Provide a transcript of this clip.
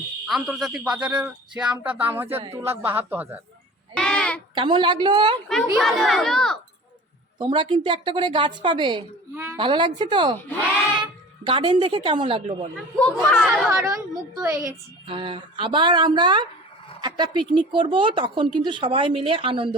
আন্তর্জাতিক বাজারে সে আমটার দাম হচ্ছে 2,72,000। কেমন লাগলো? ভালো। তোমরা কিন্তু একটা করে গাছ পাবে। ভালো লাগছে তো? গার্ডেন দেখে কেমন লাগলো বলো? খুব অসাধারণ, মুক্ত হয়ে গেছি। হ্যাঁ, আবার আমরা একটা পিকনিক করব, তখন কিন্তু সবাই মিলে আনন্দ।